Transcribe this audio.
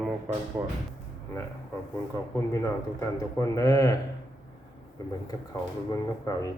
หมู่ก่อนพวกนะขอบคุณพี่น้องทุกท่านทุกคนเด้อ ไปเบิ่งกับเขาไปเบิ่งกับเขาอีก.